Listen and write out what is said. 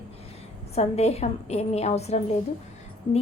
సందేహం ఏమీ అవసరం లేదు.